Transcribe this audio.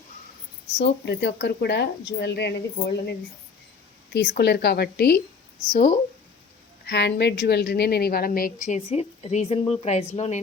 So ప్రతి ఒక్కరు కూడా జ్యువెలరీ అనేది, గోల్డ్ అనేది తీసుకోలేరు కాబట్టి, సో హ్యాండ్మేడ్ జ్యువెలరీని నేను ఇవాళ మేక్ చేసి రీజనబుల్ ప్రైస్లో నేను.